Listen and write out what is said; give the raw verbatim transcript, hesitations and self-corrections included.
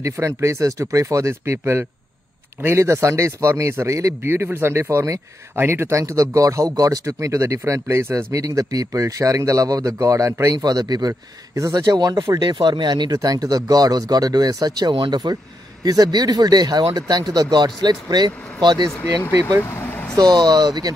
Different places to pray for these people. Really, the Sundays for me is a really beautiful Sunday for me. I need to thank to the God how God has took me to the different places, meeting the people, sharing the love of the God and praying for the people. It's a such a wonderful day for me. I need to thank to the God who's got to do such a wonderful. It's a beautiful day. I want to thank to the God. So let's pray for these young people so uh, we can.